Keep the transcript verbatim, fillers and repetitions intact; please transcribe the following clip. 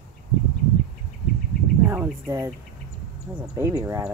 That one's dead. That was a baby rabbit.